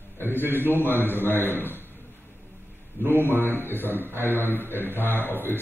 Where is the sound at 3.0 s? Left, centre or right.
Right.